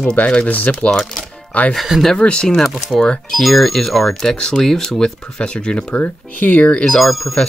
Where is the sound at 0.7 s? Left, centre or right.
Centre.